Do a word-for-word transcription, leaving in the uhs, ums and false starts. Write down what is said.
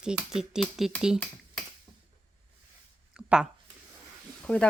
띠띠띠띠띠. 오빠. 거기다.